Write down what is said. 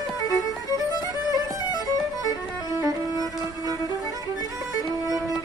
(no speech)